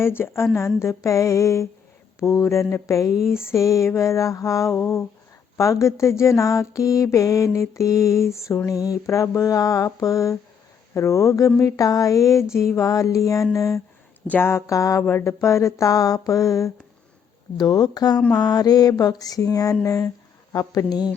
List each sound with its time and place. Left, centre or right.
0.0 s mantra: left
14.3 s mantra: left
17.6 s speech: left
18.3 s mantra: left